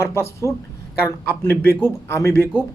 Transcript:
Passport, কারণ আপনি বেকুব, আমি বেকুব।